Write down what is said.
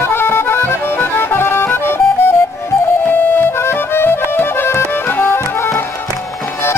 (no speech)